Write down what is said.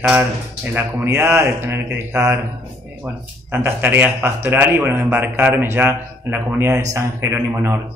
Dejar la comunidad, de tener que dejar bueno, tantas tareas pastorales y bueno, embarcarme ya en la comunidad de San Jerónimo Norte.